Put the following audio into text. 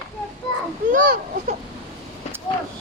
Non.